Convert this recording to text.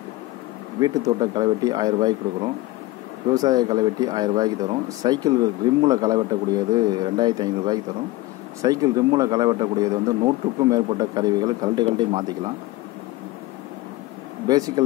வீட்டு தோட்ட களைவெட்டி 1000 ரூபாய்க்கு கொடுக்குறோம். விவசாய களைவெட்டி 1000 ரூபாய்க்கு தரும். சைக்கிள் ரிம்மில் களை வெட்டக்கூடியது 2500 ரூபாய்க்கு தரும். சைக்கிள் ரிம்மில் களை வெட்டக்கூடியது வந்து 100க்கும் மேற்பட்ட கருவிகள் கழட்டி கழட்டி மாற்றிக்கலாம். பேசிக்கல்.